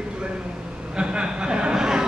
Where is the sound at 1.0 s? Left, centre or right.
Right.